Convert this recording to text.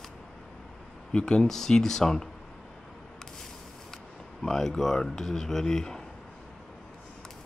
You can see the sound. My god, this is very.